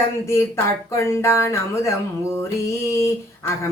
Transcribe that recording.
தீர்த்தாட்கொண்டான் அமுதம் ஊறி அகம்.